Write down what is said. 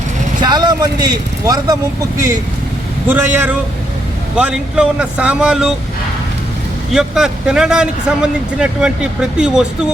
చాలామంది వరద ముంపుకి గురయ్యారు. వారి ఇంట్లో ఉన్న సామాన్లు, ఈ యొక్క తినడానికి సంబంధించినటువంటి ప్రతి వస్తువు.